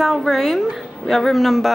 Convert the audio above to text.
Our room, we are room number